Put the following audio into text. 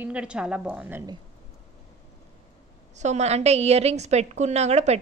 కూడా చాలా బాగుందండి. సో అంటే ఇయర్ రింగ్స్ పెట్టుకున్నా కూడా.